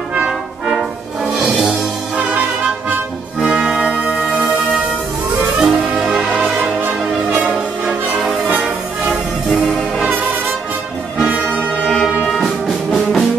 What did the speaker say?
(no speech)